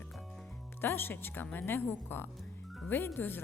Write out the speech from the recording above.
Пташечка мене гука. Вийду з.